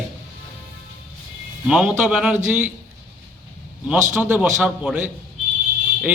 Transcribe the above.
মমতা ব্যানার্জি মসনদে বসার পরে এই